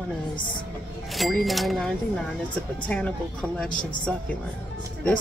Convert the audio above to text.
One is $49.99. It's a botanical collection succulent. This